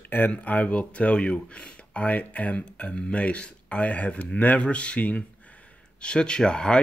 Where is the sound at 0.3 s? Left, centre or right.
Left.